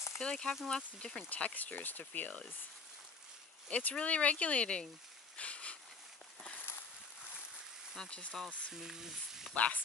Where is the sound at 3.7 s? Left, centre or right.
Left.